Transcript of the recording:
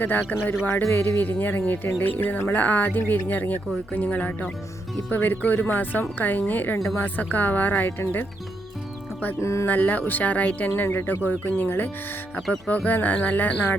ഇതാക്കുന്ന ഒരുപാട് പേര് വിരിഞ്ഞിറങ്ങിയിട്ടുണ്ട്. ഇത് നമ്മൾ ആദ്യം വിരിഞ്ഞിറങ്ങിയ കോഴിക്കുഞ്ഞുങ്ങളാട്ടോ. ഇപ്പോൾ ഇവർക്ക് ഒരു മാസം കഴിഞ്ഞ് 2 മാസമൊക്കെ ആവാറായിട്ടുണ്ട്. അപ്പോൾ നല്ല ഉഷാറായിട്ട് തന്നെ ഉണ്ട് കേട്ടോ കോഴിക്കുഞ്ഞുങ്ങൾ. അപ്പോൾ ഇപ്പോൾ ഒക്കെ നല്ല നാടൻ.